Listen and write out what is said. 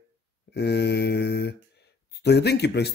Do jedynki.